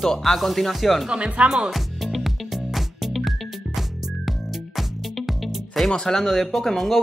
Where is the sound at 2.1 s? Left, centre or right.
Centre.